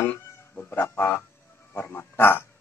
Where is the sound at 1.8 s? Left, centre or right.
Left.